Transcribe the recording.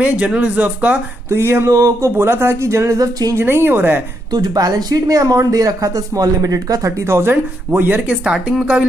General reserve का, तो ये हम लोगों को बोला था कि general reserve change नहीं हो रहा है, तो जो बैलेंस शीट में अमाउंट दे रखा था स्मॉल लिमिटेड का 30,000, वो ईयर के स्टार्टिंग में का भी।